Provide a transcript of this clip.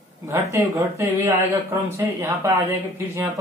घटते घटते हुए आएगा क्रम से, यहाँ पर आ जाएगा, फिर यहाँ पर।